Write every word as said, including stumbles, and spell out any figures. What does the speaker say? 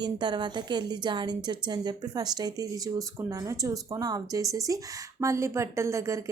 తర్వాతకి వెళ్ళి జాడించవచ్చు అని చెప్పి ఫస్ట్ అయితే ఇది చూసుకున్నాను. చూసుకొని ఆఫ్ చేసేసి మళ్ళీ బట్టల దగ్గరికి.